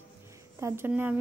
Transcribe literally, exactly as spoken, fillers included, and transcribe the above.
তার জন্যে আমি।